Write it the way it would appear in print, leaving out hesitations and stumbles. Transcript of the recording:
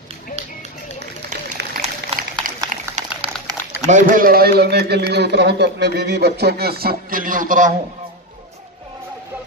मैं भी लड़ाई लड़ने के लिए उतरा हूं तो अपने बीवी बच्चों के सुख के लिए उतरा हूं।